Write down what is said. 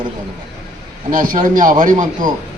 तालुका. आणि अशा वेळी मी आभारी मानतो.